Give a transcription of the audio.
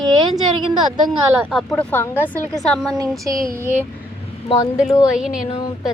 ఏం జరిగిందో అర్థం కాలే. అప్పుడు ఫంగస్లకి సంబంధించి ఈ మందులు అవి నేను.